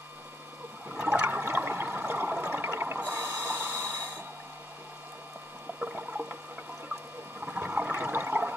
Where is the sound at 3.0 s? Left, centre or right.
Right.